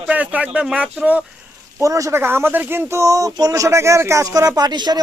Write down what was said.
Price থাকবে মাত্র 1500 টাকা। আমাদের কিন্তু 1500 টাকার কাজ করা পাটির শাড়ি।